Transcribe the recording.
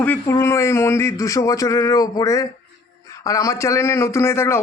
খুবই পুরনো এই মন্দির, 200 বছরেরও ওপরে। আর আমার চ্যানেলে নতুন হয়ে থাকলে।